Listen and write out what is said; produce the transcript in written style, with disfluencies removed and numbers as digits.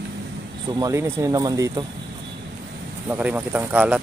So, malinis na naman dito. Nakari makitang kalat.